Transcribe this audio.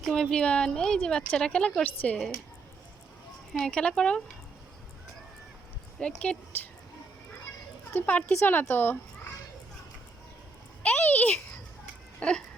Everyone, এই যে বাচ্চারা খেলা করছে। হ্যাঁ, খেলা করো। র্যাকেট তুই পারতিস না তো। এই।